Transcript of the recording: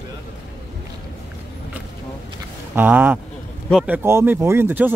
아, 요 빼꼼히 보이는데 저서.